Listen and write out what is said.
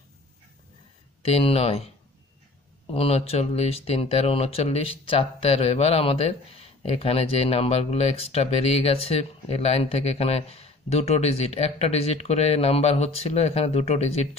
3 9 39, 3 13 39, 4 13। এবার আমাদের এখানে যে নাম্বারগুলো এক্সট্রা বেরিয়ে গেছে এই লাইন থেকে, এখানে দুটো ডিজিট, একটা ডিজিট করে নাম্বার হচ্ছিল, এখানে দুটো ডিজিট।